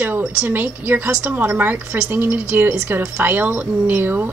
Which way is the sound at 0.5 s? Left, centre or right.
Right.